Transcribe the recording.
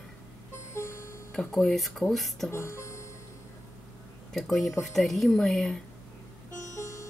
Какое искусство, какое неповторимое.